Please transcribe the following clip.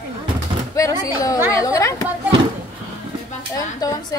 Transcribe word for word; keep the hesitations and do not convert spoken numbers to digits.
Pero sí lo voy a lograr. Entonces.